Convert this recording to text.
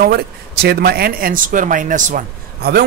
વર્ગ છેદમાં n n square minus one. હવે.